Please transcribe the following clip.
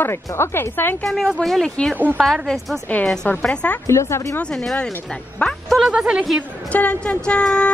Correcto. Ok, ¿saben qué, amigos? Voy a elegir un par de estos sorpresa y los abrimos en Eva de Metal. ¿Va? Tú los vas a elegir. Charan, chan, chan.